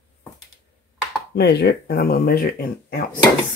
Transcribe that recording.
Measure it, and I'm going to measure it in ounces.